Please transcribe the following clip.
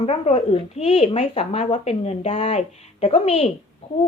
ร่ำรวยอื่นที่ไม่สามารถวัดเป็นเงินได้ แต่ก็มีผู้